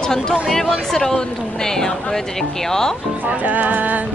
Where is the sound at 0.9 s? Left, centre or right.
Centre.